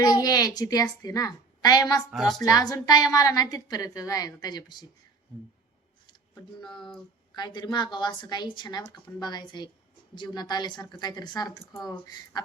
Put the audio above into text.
यायची ती असते ना, टाइम असतो आपला, अजून टाइम आला ना तिथपर्यंत जायचं त्याच्यापाशी. पण काहीतरी मागावं असं काही इच्छा नाही बरं का, पण बघायचं आहे जीवनात आल्यासारखं काहीतरी सार्थक व्हावं.